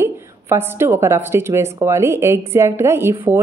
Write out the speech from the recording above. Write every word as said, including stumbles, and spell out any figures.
First ఒక rough stitch వేసుకోవాలి. ఎగ్జాక్ట్గా ఈ ఫోల్డ్.